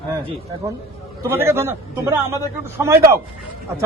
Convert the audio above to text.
জি। এখন তোমাদেরকে ধন্যবাদ, তোমরা আমাদেরকে একটু সময় দাও। আচ্ছা।